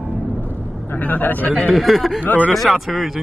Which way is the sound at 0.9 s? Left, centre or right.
Left.